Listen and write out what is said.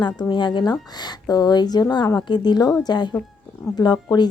না তুমি আগে নাও। তো এই জন্য আমাকে দিল। যাই হোক, ব্লগ করি।